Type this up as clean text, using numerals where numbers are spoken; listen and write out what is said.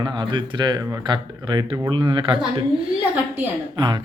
അത് ഇച്ചിരി റേറ്റ് കൂടുതൽ, കട്ടി നല്ല കട്ടിയാണ്.